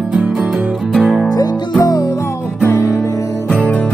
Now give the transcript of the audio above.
Take a load off, Fanny.